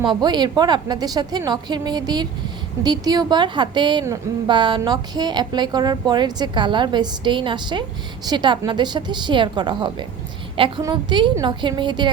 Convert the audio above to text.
এরপর আপনাদের সাথে নখের মেহেদির দ্বিতীয়বার হাতে বা নখে অ্যাপ্লাই করার পরের যে কালার বা স্টেইন আসে সেটা আপনাদের সাথে শেয়ার করা হবে। এখন অবধি নখের মেহেদির।